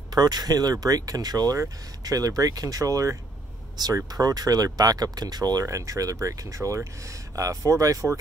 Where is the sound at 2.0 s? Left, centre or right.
Right.